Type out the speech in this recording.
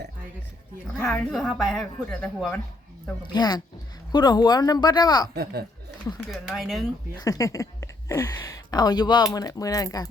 ไปก็เถียง ข้าวนี่คือเข้าไปให้ขุดเอาแต่หัวมันต้มกับเปียก งานพูดเอาหัวมันเบิดได้บ่ เกินหน่อยนึง เอาอยู่บ่มื้อนั้นกะ